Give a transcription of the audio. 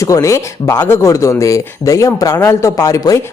బాగా కొడుతుంది. దయ్యం ప్రాణాలతో పారిపోయి.